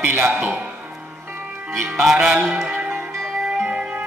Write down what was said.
Pilato. Gitaral.